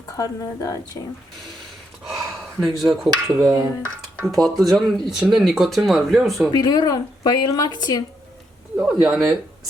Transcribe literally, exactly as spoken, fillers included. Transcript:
Karnını da açayım. Ne güzel koktu be. Evet. Bu patlıcanın içinde nikotin var, biliyor musun? Biliyorum. Bayılmak için. Yani.